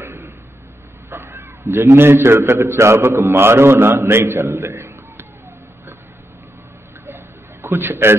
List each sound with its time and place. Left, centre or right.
0.0 s a sound: right
1.1 s a man's voice: right
7.6 s a man's voice: right